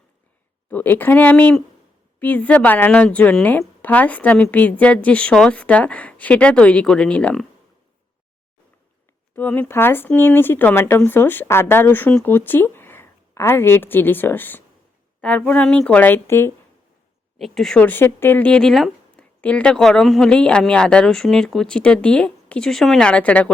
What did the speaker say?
তো এখানে আমি পিৎজা বানানোর জন্যে ফার্স্ট আমি পিৎজার যে সসটা সেটা তৈরি করে নিলাম। তো আমি ফার্স্ট নিয়ে নিয়েছি টমেটো সস, আদা রসুন কুচি আর red chilli sauce. তারপর আমি কড়াইতে একটু সর্ষের তেল দিয়ে দিলাম। তেলটা গরম হলেই আমি আদা রসুনের কুচিটা দিয়ে কিছু সময় নাড়াচাড়া করে।